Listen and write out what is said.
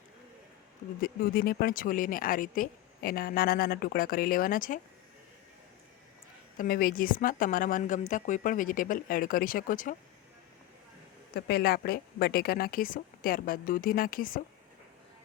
દૂધીને પણ છોલીને આ રીતે એના નાના નાના ટુકડા કરી લેવાના છે. તમે વેજીસમાં તમારા મનગમતા કોઈ પણ વેજીટેબલ એડ કરી શકો છો. તો પહેલાં આપણે બટેકા નાખીશું, ત્યારબાદ દૂધી નાખીશું.